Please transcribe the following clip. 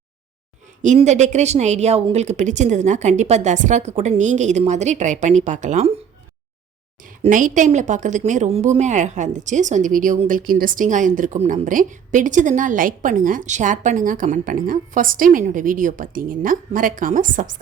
இந்த decoration idea உங்களுக்கு பிடிச்சிருந்ததுன்னா கண்டிப்பாக தசராக்கு கூட நீங்கள் இது மாதிரி ட்ரை பண்ணி பார்க்கலாம். நைட் டைமில் பார்க்குறதுக்குமே ரொம்பவுமே அழகாக இருந்துச்சு. ஸோ இந்த வீடியோ உங்களுக்கு இன்ட்ரெஸ்டிங்காக இருந்திருக்கும் நம்புகிறேன். பிடிச்சதுன்னா லைக் பண்ணுங்கள், ஷேர் பண்ணுங்கள், கமெண்ட் பண்ணுங்கள். ஃபஸ்ட் டைம் என்னோடய வீடியோ பார்த்தீங்கன்னா மறக்காமல் சப்ஸ்கிரைப்.